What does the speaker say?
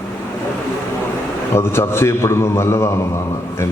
അത് ചർച്ച ചെയ്യപ്പെടുന്നത് നല്ലതാണെന്നാണ്.